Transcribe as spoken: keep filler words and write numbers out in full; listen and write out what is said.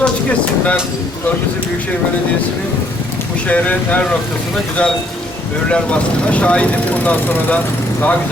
Açık etsin. Ben Balıkesir Büyükşehir Belediyesi'nin bu şehrin her noktasına güzel mühürler bastığına şahidim. Bundan sonra da daha güzel.